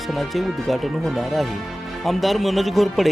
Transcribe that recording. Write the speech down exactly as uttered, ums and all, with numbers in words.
उद्घाटन होणार आहे. आमदार मनोज घोरपडे.